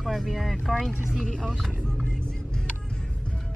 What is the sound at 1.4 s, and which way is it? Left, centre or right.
Speech, centre.